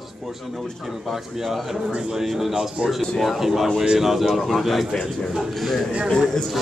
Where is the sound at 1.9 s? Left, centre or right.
Right.